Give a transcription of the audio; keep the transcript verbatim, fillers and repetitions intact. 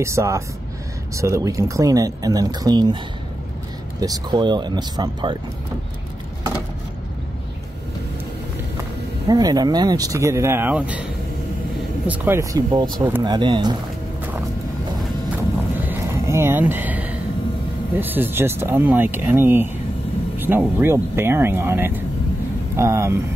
Off so that we can clean it and then clean this coil and this front part. All right, I managed to get it out. There's quite a few bolts holding that in. And this is just unlike any, there's no real bearing on it. Um,